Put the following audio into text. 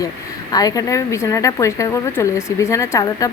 আর এখানে আমি বিছানাটা পরিষ্কার করবো চলে এসেছি। বিছানার চাদরটা।